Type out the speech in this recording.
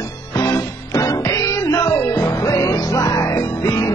Ain't no place like.